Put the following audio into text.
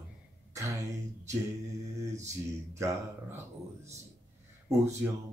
Ka anyị jee zigara ozi ọma.